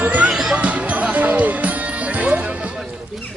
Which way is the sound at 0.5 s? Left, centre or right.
Right.